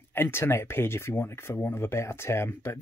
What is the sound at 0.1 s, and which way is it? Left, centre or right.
Speech, left.